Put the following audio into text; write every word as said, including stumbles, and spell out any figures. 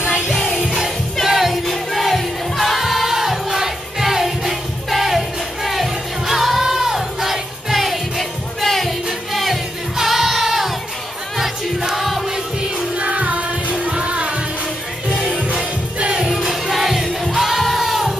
Like baby, baby, baby, oh, like baby, baby, baby, oh, like baby, baby, baby, oh. I thought you'd always be mine, mine, baby, baby, baby, oh.